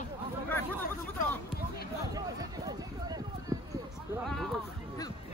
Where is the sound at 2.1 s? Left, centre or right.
Centre.